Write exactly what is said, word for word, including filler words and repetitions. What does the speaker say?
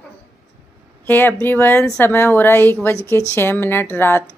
Hey everyone, समय हो रहा है एक बज के छः मिनट रात।